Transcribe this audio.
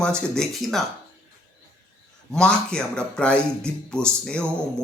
মাঝে দেখি না। মাকে আমরা প্রায় দিব্য স্নেহ।